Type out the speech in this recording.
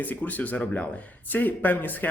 Курсів заробляли. Ці певні схеми.